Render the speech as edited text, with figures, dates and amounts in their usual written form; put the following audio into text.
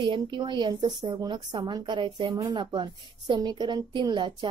M किंवा एनचं सहगुणक समान करायचं आहे, म्हणून आपण समीकरण 3ला 4.